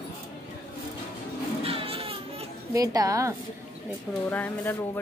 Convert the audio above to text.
बेटा देखो रो रहा है मेरा रोबोट।